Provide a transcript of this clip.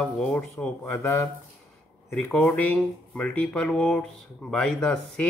Votes of other, recording multiple votes by the same.